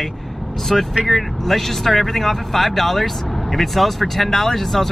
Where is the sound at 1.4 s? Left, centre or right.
Centre.